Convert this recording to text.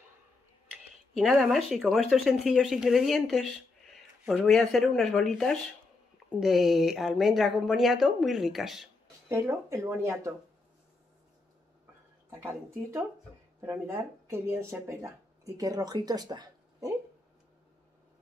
Y nada más, y con estos sencillos ingredientes os voy a hacer unas bolitas de almendra con boniato muy ricas. Pelo el boniato. Está calentito, pero mirad qué bien se pela y qué rojito está, ¿eh?